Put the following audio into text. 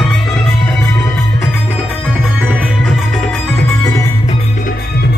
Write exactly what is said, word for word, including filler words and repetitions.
(no speech)